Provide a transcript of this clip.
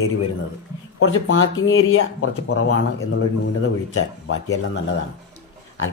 കയറി വരുന്നത്. കുറച്ച് പാർക്കിംഗ് ഏരിയ കുറച്ച് കുറവാണ് എന്നുള്ളൊരു ന്യൂനത ഒഴിച്ചാൽ ബാക്കിയെല്ലാം നല്ലതാണ്.